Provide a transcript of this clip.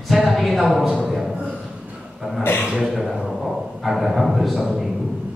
Saya tak ingin tahu kamu seperti apa. Karena dia sudah tidak merokok, ada hampir satu minggu.